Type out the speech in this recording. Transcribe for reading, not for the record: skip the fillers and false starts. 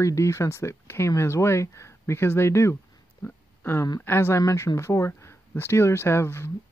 Defense that came his way, because they do. As I mentioned before, the Steelers have